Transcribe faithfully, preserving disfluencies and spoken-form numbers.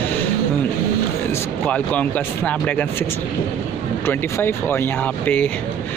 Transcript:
Qualcomm का Snapdragon six twenty five और यहाँ पे।